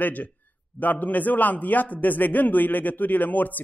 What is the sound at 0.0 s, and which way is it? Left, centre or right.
A man's voice, left.